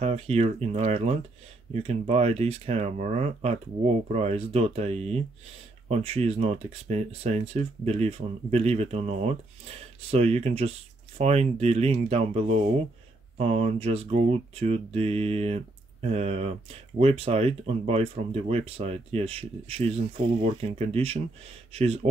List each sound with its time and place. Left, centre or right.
0.0 s speech: right